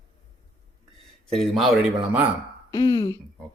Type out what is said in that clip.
சரி, இது மாவு ரெடி பண்ணலாமா? ம். ஓகே.